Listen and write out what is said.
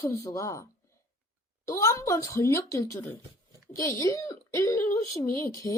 선수가 또 한 번 전력 질주를, 이게 1루심이.